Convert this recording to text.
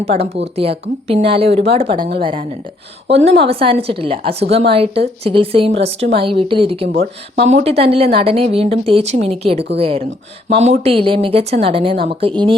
പടം പൂർത്തിയാക്കും. പിന്നാലെ ഒരുപാട് പടങ്ങൾ വരാനുണ്ട്. ഒന്നും അവസാനിച്ചിട്ടില്ല. അസുഖമായിട്ട് ചികിത്സയും റെസ്റ്റുമായി വീട്ടിലിരിക്കുമ്പോൾ മമ്മൂട്ടി തന്നിലെ നടനെ വീണ്ടും തേച്ചു മിനുക്കിയെടുക്കുകയായിരുന്നു. മമ്മൂട്ടിയിലെ മികച്ച നടനെ നമുക്ക് ഇനി.